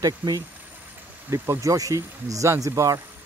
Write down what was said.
Techmi, Deepak Joshi, Zanzibar.